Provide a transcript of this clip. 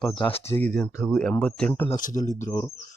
ಜಾಸ್ತಿ ಆಗಿದೆ ಅಂತ ಹೇಳ್ಬೋದು. 88 ಲಕ್ಷದಲ್ಲಿದ್ದರು ಅವರು.